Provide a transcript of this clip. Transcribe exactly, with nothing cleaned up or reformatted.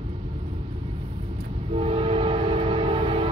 (no speech)